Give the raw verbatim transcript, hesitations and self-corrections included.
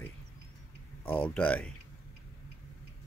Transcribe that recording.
All day.